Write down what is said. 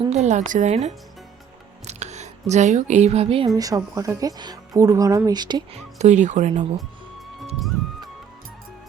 সুন্দর লাগছে, তাই না? যাই হোক, এইভাবেই আমি সব কটাকে পুর ভরা মিষ্টি তৈরি করে নেব।